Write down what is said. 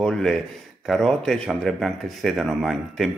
Cipolle, carote, ci andrebbe anche il sedano, ma in tempi